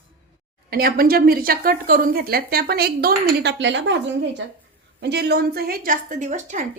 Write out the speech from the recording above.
आणि आपण ज्या मिरच्या कट करून घेतल्यात त्या पण 1-2 मिनिट आपल्याला भाजून घ्यायच्यात, म्हणजे लोणचं हे जास्त दिवस छान.